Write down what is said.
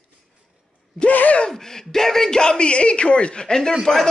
Devin got me acorns, and they're by the